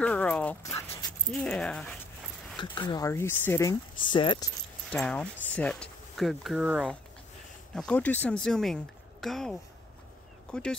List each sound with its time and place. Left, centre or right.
0.0 s speech: centre
2.6 s speech: centre
4.9 s speech: centre